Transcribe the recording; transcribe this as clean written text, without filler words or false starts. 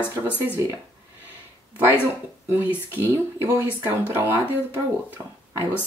Pra vocês verem, ó. Faz um risquinho e vou riscar um pra um lado e outro pra o outro, ó. Aí,